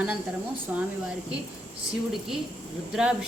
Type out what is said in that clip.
అనంతరము స్వామివారికి శివుడికి రుద్రాభిషేకం.